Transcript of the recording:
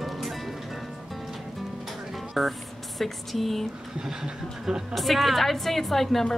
16th. I'd say it's like number